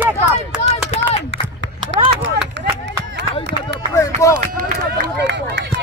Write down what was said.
Time, time, time. Bravo! Play ball.